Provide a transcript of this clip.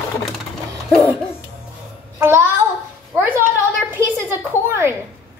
Hello? Where's all the other pieces of corn?